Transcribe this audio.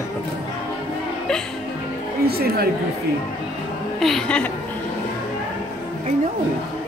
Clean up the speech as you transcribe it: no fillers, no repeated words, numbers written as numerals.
Are you saying hi to Goofy? I know.